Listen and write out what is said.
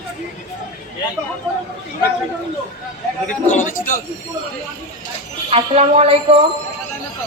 আসসালামু আলাইকুম।